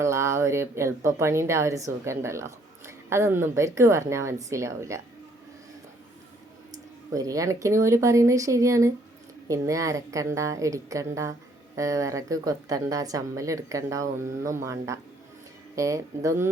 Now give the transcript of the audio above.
ആ ഒരു എളുപ്പപ്പണീന്റെ ആ ഒരു സുഖം ഉണ്ടല്ലോ, അതൊന്നും ഇവർക്ക് പറഞ്ഞാൽ മനസ്സിലാവില്ല. ഒരു കണക്കിന് ഓല് പറയുന്നത് ശരിയാണ്. ഇന്ന് അരക്കണ്ട, ഇടിക്കണ്ട, വിറക് കൊത്തണ്ട, ചമ്മലെടുക്കണ്ട, ഒന്നും വേണ്ട. ഇതൊന്നും.